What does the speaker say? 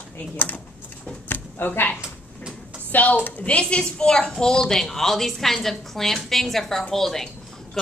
Thank you. Okay. So this is for holding. All these kinds of clamp things are for holding.